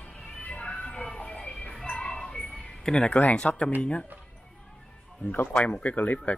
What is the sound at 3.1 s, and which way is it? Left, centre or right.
Speech, left.